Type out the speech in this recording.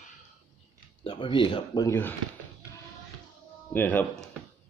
เดี๋ยวไปพี่ครับเบิ่งอยู่ นี่ครับ